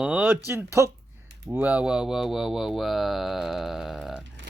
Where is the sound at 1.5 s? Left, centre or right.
Right; by 4.1 s centre.